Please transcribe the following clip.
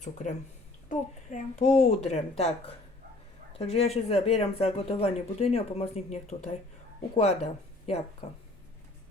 Cukrem. Pudrem. Pudrem, tak. Także ja się zabieram za gotowanie budyniu, a pomocnik niech tutaj układa jabłka.